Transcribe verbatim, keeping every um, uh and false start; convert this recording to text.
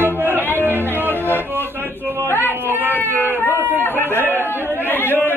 Tańcowania.